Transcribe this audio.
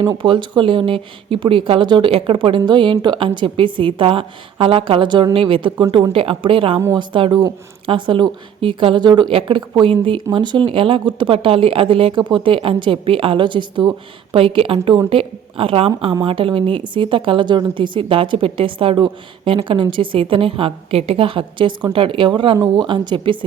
పోల్చుకోలేనే, ఇప్పుడు ఈ కళ్ళజోడు ఎక్కడ పడిందో ఏంటో అని చెప్పి సీత అలా కళ్ళజోడుని వెతుక్కుంటూ ఉంటే అప్పుడే రాము వస్తాడు. అసలు ఈ కళ్ళజోడు ఎక్కడికి పోయింది, మనుషుల్ని ఎలా గుర్తుపట్టాలి అది లేకపోతే అని చెప్పి ఆలోచిస్తూ పైకి అంటూ ఉంటే రామ్ ఆ మాటలు విని సీత కళ్ళజోడును తీసి దాచిపెట్టేస్తాడు. వెనక నుంచి సీతని గట్టిగా హక్ చేసుకుంటాడు. ఎవర్రా నువ్వు అని చెప్పి.